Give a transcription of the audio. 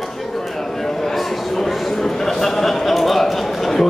All right.